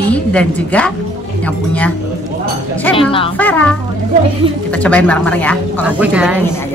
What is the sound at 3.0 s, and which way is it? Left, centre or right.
Speech, centre.